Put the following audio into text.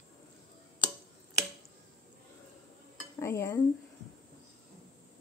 Ayan.